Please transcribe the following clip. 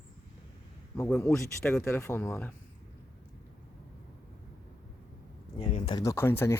Mogłem użyć tego telefonu, ale nie wiem, tak do końca nie.